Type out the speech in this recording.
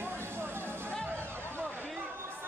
Come on, Pete.